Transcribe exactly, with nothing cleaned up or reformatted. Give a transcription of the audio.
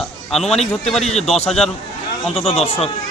আনুমানিক ধরতে পারি যে দশ হাজার অন্তত দর্শক।